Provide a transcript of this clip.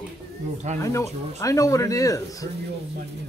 Little tiny I know what it is. Turn me over my.